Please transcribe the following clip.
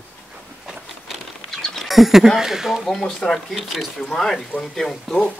Não, vou mostrar aqui para vocês filmarem, quando tem um toco.